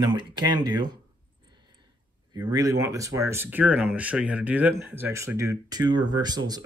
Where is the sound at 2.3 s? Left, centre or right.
Centre.